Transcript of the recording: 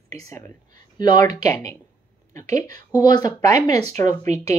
57. Lord Canning, okay, who was the Prime Minister of Britain.